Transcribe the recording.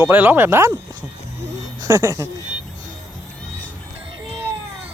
บอะไรร้องแบบนั้น